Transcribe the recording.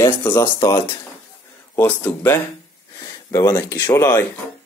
Ezt az asztalt hoztuk be, be van egy kis olaj.